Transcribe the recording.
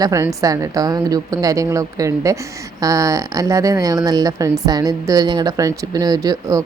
ഫ്രണ്ട്സാണ് കേട്ടോ. ഗ്രൂപ്പും കാര്യങ്ങളൊക്കെ ഉണ്ട്. അല്ലാതെ ഞങ്ങൾ നല്ല ഫ്രണ്ട്സാണ്. ഇതുവരെ ഞങ്ങളുടെ ഫ്രണ്ട്ഷിപ്പിന് ഒരു